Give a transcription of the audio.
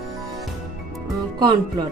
Cornflour.